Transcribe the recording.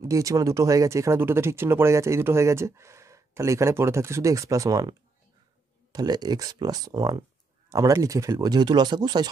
দিয়েছি মানে দুটো হয়ে গেছে, এখানে দুটোতে ঠিক চিহ্ন পড়ে গেছে, এই দুটো হয়ে গেছে, তাহলে এখানে পড়ে থাকছে শুধু x plus one. তাহলে x plus one আমরা লিখে ফেলবো, যেহেতু লসাগু তাই।